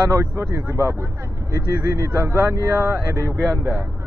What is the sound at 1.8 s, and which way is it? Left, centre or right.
Speech, right.